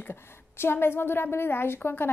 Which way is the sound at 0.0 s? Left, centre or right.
Left.